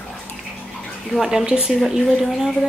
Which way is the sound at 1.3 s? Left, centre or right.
Centre.